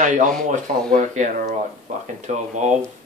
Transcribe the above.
I'm always trying to work out, alright, fucking to evolve.